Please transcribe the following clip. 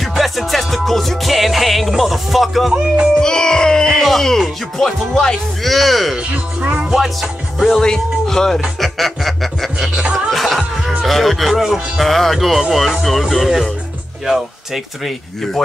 Pubescent testicles, you can't hang, motherfucker. Oh! Your boy for life. Yeah. What's really hood? Yo, crew. All right, go on, go on, let's go, let's go, let's go. Yo, take three. Yeah. Your boy.